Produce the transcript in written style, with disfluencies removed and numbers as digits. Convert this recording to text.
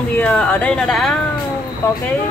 Thì ở đây nó đã có cái.